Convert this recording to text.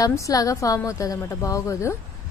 Lumps లాగా form అవుతుంది అనమాట, బాగోదు.